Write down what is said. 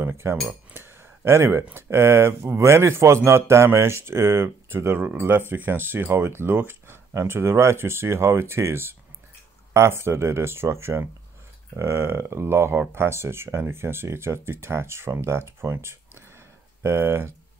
In a camera. Anyway, when it was not damaged, to the left you can see how it looked, and to the right you see how it is after the destruction, Lahar Passage, and you can see it just detached from that point.